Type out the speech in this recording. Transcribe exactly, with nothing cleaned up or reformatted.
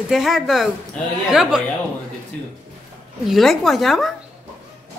They had the... Girl, Oh yeah, the but- guayaba one good too. You like guayaba?